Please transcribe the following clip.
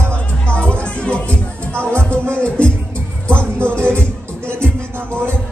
Ahora sigo aquí, ahogándome de ti. Cuando te vi, de ti me enamoré.